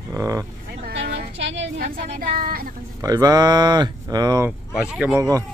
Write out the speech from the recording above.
바이바이. 채널. 감사합니다. 바이바이. 맛있게 먹어.